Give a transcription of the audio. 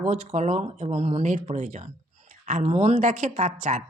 কাগজ কলম এবং মনের প্রয়োজন। আর মন দেখে তার চারপাশ।